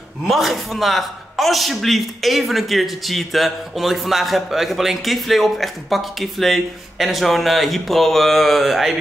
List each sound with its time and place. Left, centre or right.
0.3 s a man's voice: centre